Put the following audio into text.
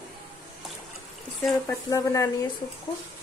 इसे हमें पतला बनानी है सूप को।